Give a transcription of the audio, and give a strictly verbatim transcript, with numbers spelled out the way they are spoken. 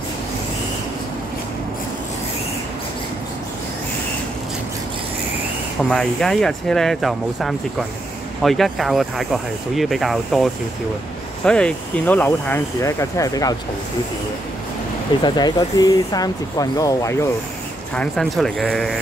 同埋而家呢架車咧就冇三節棍嘅，我而家校個軚角係屬於比較多少少嘅，所以見到扭軚嗰陣時咧，架車係比較嘈少少嘅。其實就喺嗰支三節棍嗰個位嗰度產生出嚟嘅。